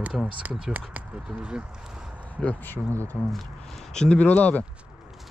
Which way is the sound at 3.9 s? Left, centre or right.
Centre.